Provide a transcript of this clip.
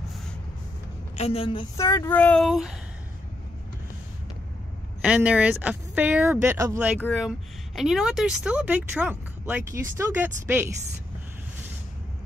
And then the third row, and there is a fair bit of legroom. And you know what? There's still a big trunk. Like, you still get space.